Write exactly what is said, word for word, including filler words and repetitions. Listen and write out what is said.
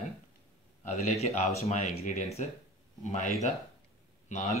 അതിലേക്ക് ആവശ്യമായ ഇൻഗ്രീഡിയൻസ്: മൈദ നാല്.